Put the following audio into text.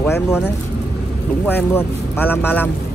Của em luôn đấy, đúng của em luôn, 35 35.